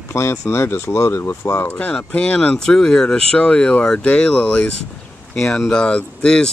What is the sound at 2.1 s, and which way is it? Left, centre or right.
Speech, centre.